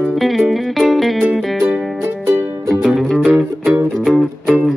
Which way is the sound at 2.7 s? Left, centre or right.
Centre.